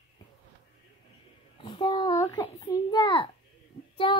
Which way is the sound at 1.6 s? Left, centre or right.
Left.